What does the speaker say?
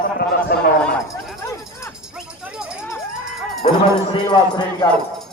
ప్రదర్శనలో ఉన్నాయి. గురుమల్లి శ్రీనివాసరెడ్డి గారు.